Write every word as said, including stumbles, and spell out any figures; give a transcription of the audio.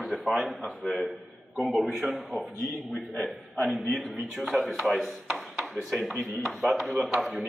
Is defined as the convolution of G with F. And indeed, V two satisfies the same P D E, but you don't have unique.